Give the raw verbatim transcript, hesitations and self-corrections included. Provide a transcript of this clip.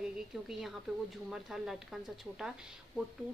लगेगी, क्योंकि यहाँ पे वो झूमर था लटकन सा छोटा, वो टूट।